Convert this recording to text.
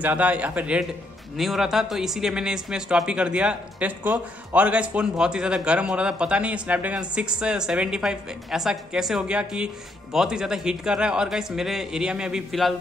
ज़्यादा यहाँ पे रेड नहीं हो रहा था, तो इसीलिए मैंने इसमें स्टॉप ही कर दिया टेस्ट को। और गाइस फ़ोन बहुत ही ज़्यादा गर्म हो रहा था, पता नहीं स्नैपड्रैगन 675 ऐसा कैसे हो गया कि बहुत ही ज़्यादा हीट कर रहा है। और गाइस मेरे एरिया में अभी फ़िलहाल।